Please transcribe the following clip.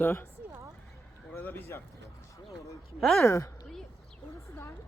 Orada biz yaktık ateşi. Orada kim Ha. Dayı orası dahil.